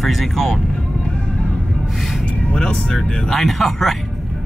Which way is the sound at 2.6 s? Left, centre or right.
Centre.